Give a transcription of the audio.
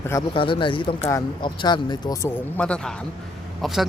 นะครับลูกค้าท่านใดที่ต้องการออปชันในตัวสูงมาตรฐานออปชัน